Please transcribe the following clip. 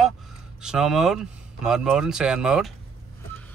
Snow mode, mud mode, and sand mode.